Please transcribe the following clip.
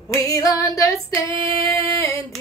We'll understand.